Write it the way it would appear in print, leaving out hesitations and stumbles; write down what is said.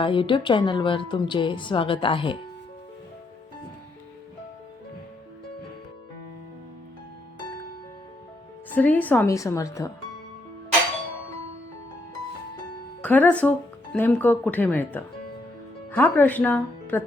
YouTube चॅनलवर तुमचे स्वागत आहे. श्री स्वामी समर्थ. खरं सुख नेमकं कुठे मिळतं हा प्रश्न.